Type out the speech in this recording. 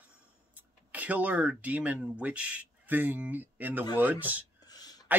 Killer demon witch thing in the woods. I